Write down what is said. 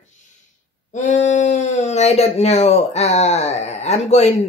I don't know. I'm going.